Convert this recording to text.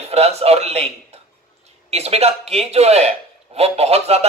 Difference और length, इसमें का के जो है वो बहुत ज्यादा।